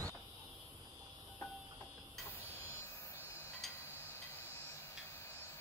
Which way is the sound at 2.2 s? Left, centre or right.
Left.